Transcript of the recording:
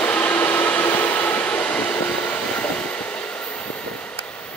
(no speech)